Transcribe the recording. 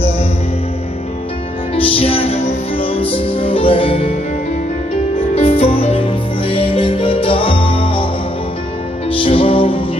Shadow flows away, like a falling flame in the dark, showing.